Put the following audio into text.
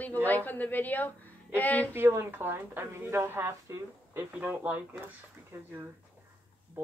Leave a like on the video. If you feel inclined. I mean, you don't have to if you don't like us because you're.